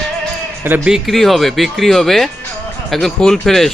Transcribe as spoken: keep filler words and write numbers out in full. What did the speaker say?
এটা বিক্রি হবে, বিক্রি হবে, একদম ফুল ফ্রেশ।